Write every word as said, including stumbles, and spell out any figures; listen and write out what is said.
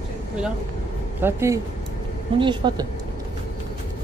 Păi da. Tati, unde ești, fată?